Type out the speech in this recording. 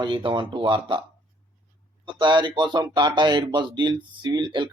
గీతం అంటూ వార్త. తయారీ కోసం టాటా Airbus deal, civil.